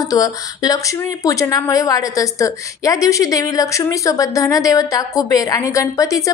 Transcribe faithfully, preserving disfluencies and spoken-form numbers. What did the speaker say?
महत्त्व लक्ष्मी पूजनामुळे वाढत असतं. या दिवशी देवी लक्ष्मीसोबत धनदेवता कुबेर आणि गणपतीचं.